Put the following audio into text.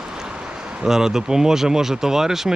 Зараз допоможе, може, товариш мені.